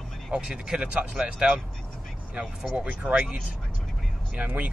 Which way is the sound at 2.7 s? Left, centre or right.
Right.